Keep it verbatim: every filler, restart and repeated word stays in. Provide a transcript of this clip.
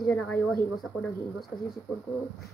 Diyan na kayo, hingos ako ng hingos kasi sipon ko.